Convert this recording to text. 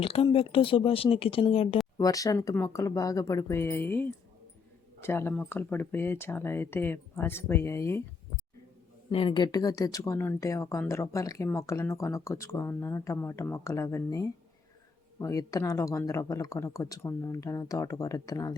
Welcome back to Subhashini kitchen garden. వర్షానికి మొక్కలు బాగా పడిపోయాయి. చాలా మొక్కలు పడిపోయాయి, చాలా అయితే పాసిపోయాయి. నేను గట్టిగా తెచ్చుకొని ఉంటే ఒక 100 రూపాయలకి మొక్కలను కొనుక్కొచ్చుకున్నాను. టమాటా మొక్కలు అవన్నీ విత్తనాలు ఒక 100 రూపాయలకు కొనుక్కొచ్చుకుని ఉంటాను, తోటకూర విత్తనాలు.